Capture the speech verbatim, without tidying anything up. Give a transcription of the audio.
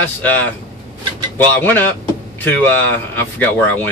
Uh, well, I went up to, uh, I forgot where I went.